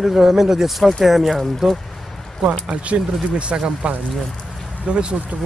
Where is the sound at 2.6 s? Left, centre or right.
Right.